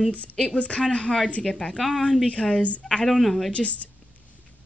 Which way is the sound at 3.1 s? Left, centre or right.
Centre.